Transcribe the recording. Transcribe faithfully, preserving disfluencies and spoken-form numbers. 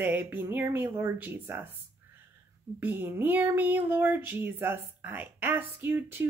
Be Near Me, Lord Jesus. Be near me, Lord Jesus, I ask you to.